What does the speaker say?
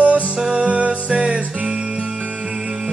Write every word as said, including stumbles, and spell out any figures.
Sir, says he.